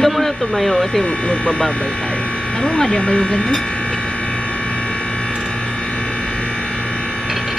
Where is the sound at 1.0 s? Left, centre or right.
Left.